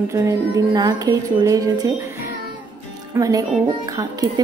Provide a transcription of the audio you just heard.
দিন না খেয়েই চলে এসেছে, মানে ও খেতে।